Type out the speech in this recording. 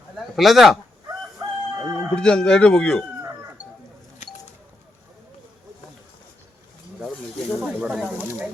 പിള്ളേച്ചാ പിടിച്ച് നേരിട്ട് പൊക്കിയോ?